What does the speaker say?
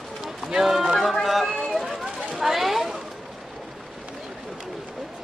안녕, 감사합니다.